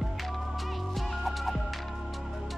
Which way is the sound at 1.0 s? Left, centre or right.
Centre.